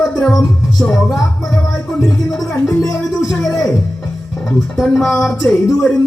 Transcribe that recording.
ഉപദ്രവം ശോകാത്മകമായിക്കൊണ്ടിരിക്കുന്നത് കണ്ടില്ലേ വിദൂഷകരെ? ദുഷ്ടന്മാർ ചെയ്തു വരുന്ന